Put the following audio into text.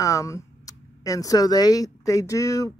And so they do